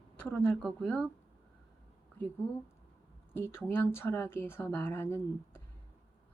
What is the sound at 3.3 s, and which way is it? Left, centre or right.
Speech, centre.